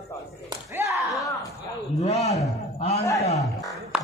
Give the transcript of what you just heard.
Luar angka.